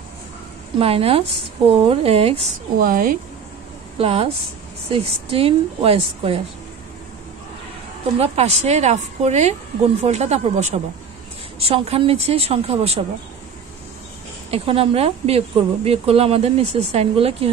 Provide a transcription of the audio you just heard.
Minus 4xy plus 16y square। তোমরা পাশে rough করে গুণফলটা তারপর বসাবা, সংখ্যার নিচে সংখ্যা বসাবা। এখন আমরা বিয়োগ করব। বিয়োগ করলে আমাদের নিচের সাইনগুলো কি?